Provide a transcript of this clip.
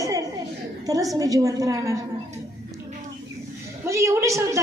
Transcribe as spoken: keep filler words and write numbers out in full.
तरच मी जिवंत राहणार. म्हणजे एवढी श्रद्धा.